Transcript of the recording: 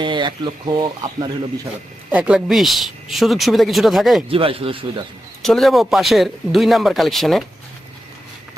1 লক্ষ আপনার হলো 20,000 টাকা। 1,20,000। সুযোগ সুবিধা কিছুটা থাকে? জি ভাই, সুযোগ সুবিধা আছে। চলে যাব পাশের 2 নাম্বার কালেকশনে।